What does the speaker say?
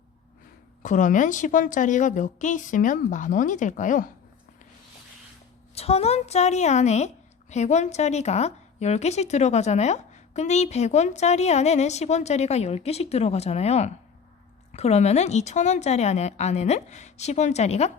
그러면 10원짜리가 몇 개 있으면 10,000원이 될까요? 1,000원짜리 안에 100원짜리가 10개씩 들어가잖아요. 근데 이 100원짜리 안에는 10원짜리가 10개씩 들어가잖아요. 그러면은 이 1,000원짜리 안에는 10원짜리가